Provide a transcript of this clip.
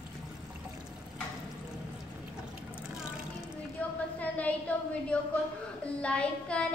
Video पसंद आई तो video को लाइक करें।